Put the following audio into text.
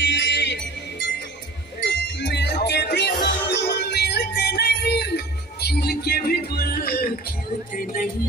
मिलके भी हम मिलते नहीं, खिल के भी गुल खिलते नहीं।